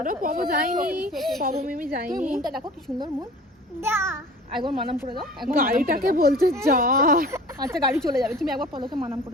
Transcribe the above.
পব যায়নি, পব মিমি যায়নি। তুমি মুনটা দেখো কি সুন্দর মুন। একবার মানাম করে দাও, একবার গাড়িটাকে বলছে যা। আচ্ছা গাড়ি চলে যাবে, তুমি একবার পলকে মানাম করে।